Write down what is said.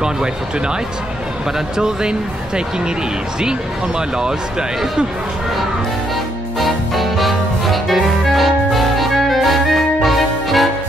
Can't wait for tonight, but until then, taking it easy on my last day.